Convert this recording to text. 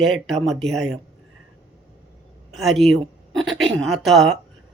8-ാം അധ്യായം. ഹരി ഓം. അഥ.